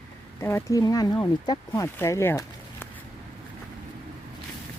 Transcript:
แต่ว่าทีมงานเฮานี่จักฮอดไสแล้ว